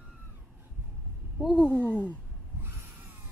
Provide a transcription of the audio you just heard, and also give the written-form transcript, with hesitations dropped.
Ooh.